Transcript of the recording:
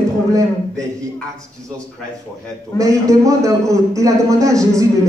Problèmes. But he asked Jesus Christ for help to Mais il a demandé à Jésus de